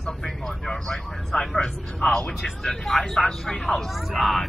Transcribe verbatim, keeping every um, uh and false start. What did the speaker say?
Something on your right hand side first, uh, which is the Tai Shan Tree House. Uh,